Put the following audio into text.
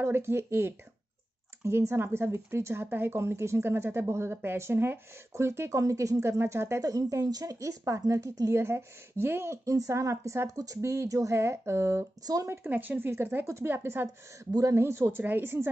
और एक ये 8। ये इंसान आपके साथ विक्ट्री चाहता है, कम्युनिकेशन करना चाहता है, बहुत ज़्यादा पैशन है, खुल के कम्युनिकेशन करना चाहता है। तो इंटेंशन इस पार्टनर की क्लियर है। ये इंसान आपके साथ कुछ भी जो है soulmate connection feel करता है, कुछ भी आपके साथ बुरा नहीं सोच रहा है। इस इंसान।